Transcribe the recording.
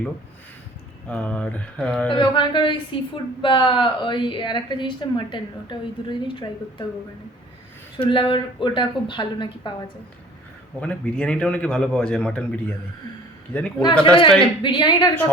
আর তবে ওখানকার ওই সি ফুড বা ওই আর একটা জিনিসটা মাটন, ওটা ওই দুটো জিনিস ট্রাই করতে হবে ওখানে। শুনলাম ওটা খুব ভালো নাকি পাওয়া যায়। ওখানে বিরিয়ানিটাও নাকি ভালো পাওয়া যায়, মাটন বিরিয়ানি। কি জানি কলকাতা স্টাইল। বিরিয়ানিটার।